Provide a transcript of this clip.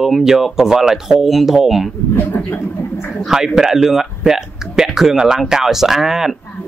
មយកកវលឲ្យធំធំ ហើយប្រាក់លឿងពាក់គ្រឿងអលង្ការឲ្យស្អាត។